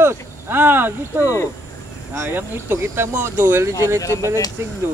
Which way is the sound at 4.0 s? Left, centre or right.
Left.